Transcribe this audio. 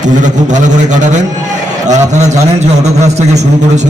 পুজোটা খুব ভালো করে কাটাবেন। আর আপনারা জানেন যে অটোগ্রাফ থেকে শুরু করেছিল।